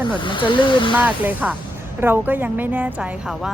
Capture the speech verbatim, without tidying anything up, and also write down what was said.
ถนนมันจะลื่นมากเลยค่ะ เราก็ยังไม่แน่ใจค่ะว่า